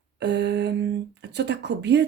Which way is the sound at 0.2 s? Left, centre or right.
Right.